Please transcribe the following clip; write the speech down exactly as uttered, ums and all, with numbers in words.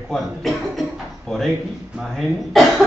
Cuartos por x más n.